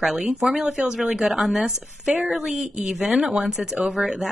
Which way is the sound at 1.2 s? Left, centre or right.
Centre.